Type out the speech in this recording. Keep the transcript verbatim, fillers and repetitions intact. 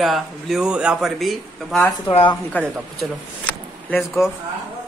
Blue यहाँ पर भी। तो बाहर से थोड़ा दिखा देता हूँ, चलो let's go.